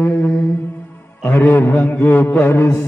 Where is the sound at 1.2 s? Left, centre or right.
Left.